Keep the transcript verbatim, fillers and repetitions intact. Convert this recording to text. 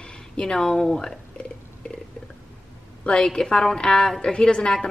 You know, like if I don't act, or if he doesn't act, I'm